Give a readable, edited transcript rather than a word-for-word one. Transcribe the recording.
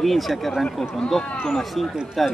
Experiencia que arrancó con 2,5 hectáreas.